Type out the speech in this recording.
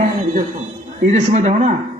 ঈদের সময় দেখো না?